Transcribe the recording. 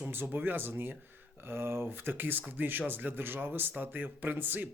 Зобов'язані в такий складний час для держави стати в принцип.